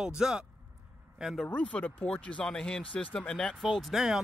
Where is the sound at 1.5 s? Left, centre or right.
Left.